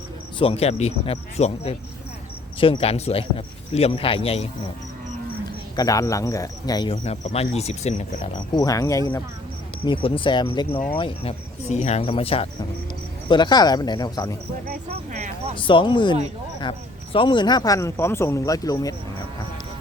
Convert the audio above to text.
ส่วงแคบดีนะครับส่วง เชิงการสวยนะครับเหลี่ยมถ่ายใหญ่นะครับ กระดานหลังก็ใหญ่อยู่นะครับประมาณ 20 เซนนะครับกระดานหลังผู้หางใหญ่นะครับ มีขนแซมเล็กน้อยนะครับสีหางธรรมชาตินะครับเปิดราคาอะไรเป็นไหนนะครับสาวนี้ เปิดไว้25พร้อม 20,000ครับ25,000พร้อมส่ง 100 กิโลเมตรนะครับ